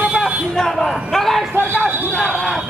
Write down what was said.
जिन्दाबाद। नालायक सरकार।